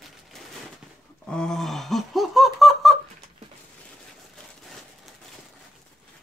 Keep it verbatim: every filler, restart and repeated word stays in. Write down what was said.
Oh.